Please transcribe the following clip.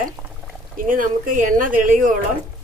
ഇനി നമുക്ക് എണ്ണ തെളിയോളം.